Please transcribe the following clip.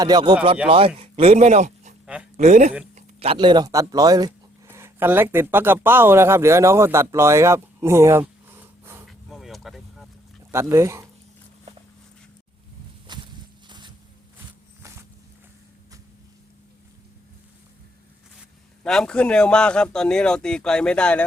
เดี๋ยวกูปลดปล่อยกลืนไหมน้อง กลืนนะตัดเลยน้องตัดปล่อยเลย คันเล็กติดปลากระเป้านะครับ เดี๋ยวน้องเขาตัดปล่อยครับ นี่ครับ ไม่ยอมกัดได้พลาด ตัดเลย น้ำขึ้นเร็วมากครับ ตอนนี้เราตีไกลไม่ได้แล้ว